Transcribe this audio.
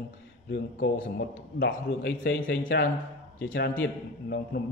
រឿងគោសមុទ្រដោះរឿងអីផ្សេងផ្សេងច្រើនជាច្រើនទៀតក្នុងភ្នំ។